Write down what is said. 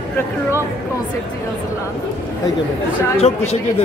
Rock'n'roll konseptiyle hazırlandım. Peki efendim. Çok teşekkür ederim.